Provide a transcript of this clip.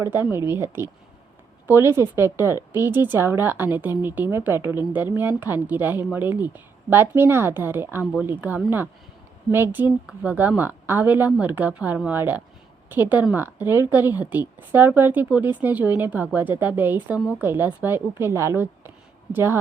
સફળતા મેળવી હતી. Police inspector PG Chavda અને તેમની ટીમે પેટ્રોલિંગ દરમિયાન ખાનગી રાહે મળેલી બાતમીના આધારે આંબોલી ગામના મેગજીન વગામાં આવેલા મરઘા ફાર્મવાળા ખેતરમાં રેડ કરી હતી. સ્થળ પરથી પોલીસને જોઈને ભાગવા જતા બે ઈસમો કૈલાસભાઈ ઉર્ફે લાલો જહા.